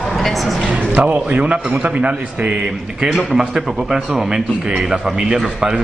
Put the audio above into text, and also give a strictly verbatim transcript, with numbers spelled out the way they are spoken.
Gracias. Tavo, y una pregunta final, este, ¿qué es lo que más te preocupa en estos momentos que las familias, los padres